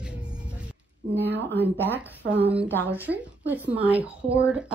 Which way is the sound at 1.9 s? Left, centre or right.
Centre.